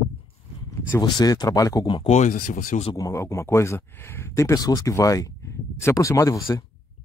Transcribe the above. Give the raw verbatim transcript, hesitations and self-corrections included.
Se você trabalha com alguma coisa, se você usa alguma, alguma coisa, tem pessoas que vai se aproximar de você.